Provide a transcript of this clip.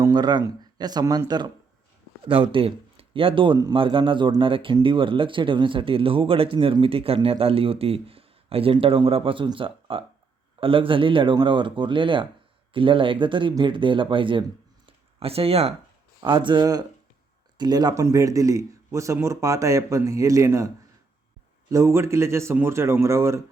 डोंगररांग या समांतर धावते. या दोन मार्गांना जोडणाऱ्या खिंडीवर लक्ष ठेवण्यासाठी लहुगडाची निर्मिती करण्यात आली होती. अजिंठा डोंगरापासून अलग झालेल्या डोंगरावर कोरलेल्या किल्ल्याला एकदा तरी भेट द्यायला पाहिजे. अशा या आज किल्ल्याला आपण भेट दिली व समोर पाहत आहे आपण हे लेणं. लहुगड किल्ल्याच्या समोरच्या डोंगरावर.